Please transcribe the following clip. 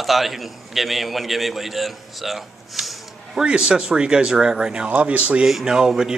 I thought he'd get me and wouldn't get me, but he did. So, Where do you assess where you guys are at right now? Obviously 8-0, but you